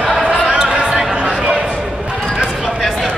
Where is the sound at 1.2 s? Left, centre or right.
Right.